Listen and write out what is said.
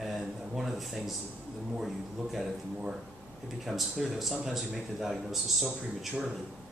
And one of the things, the more you look at it, the more it becomes clear that sometimes you make the diagnosis so prematurely.